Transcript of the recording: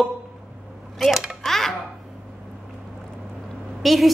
いや、あ、ビーフ。